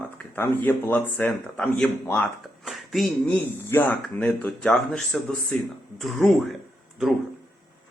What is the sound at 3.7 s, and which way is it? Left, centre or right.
Speech, left.